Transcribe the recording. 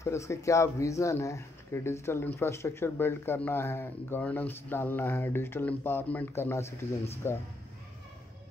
फिर इसके क्या विज़न है कि digital infrastructure build करना है, गवर्नेंस डालना है, डिजिटल एम्पावरमेंट करना है सिटीजन्स का।